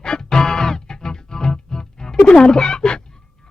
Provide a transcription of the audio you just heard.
ఇది 4.